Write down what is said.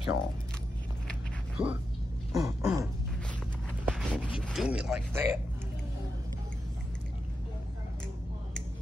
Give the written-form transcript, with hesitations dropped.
Y'all. Don't you do me like that.